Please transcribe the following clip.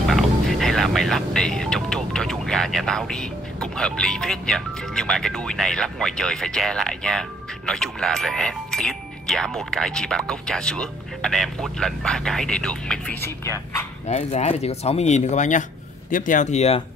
Bảo hay là mày lắp để chống trộm cho chuồng gà nhà tao đi, cũng hợp lý phết nhỉ. Nhưng mà cái đuôi này lắp ngoài trời phải che lại nha. Nói chung là rẻ, tiết, giá một cái chỉ bằng cốc trà sữa. Anh em quất lần ba cái để được miễn phí ship nha. Đấy, giá thì chỉ có 60.000 thôi các bác nhá. Tiếp theo thì.